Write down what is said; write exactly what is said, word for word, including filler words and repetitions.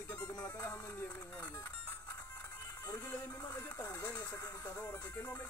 Que porque me la está dejando en diez mil, oye. Pero yo le dije, mi hermano, yo te jugué en esa computadora, porque no me